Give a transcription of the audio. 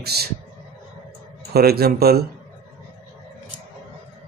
For example,